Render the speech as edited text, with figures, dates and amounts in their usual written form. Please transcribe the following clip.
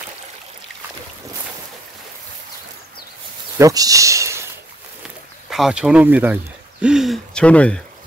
역시 다 전어입니다. 이게 전어예요.